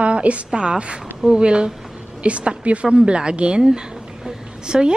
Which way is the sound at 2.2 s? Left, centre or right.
Right.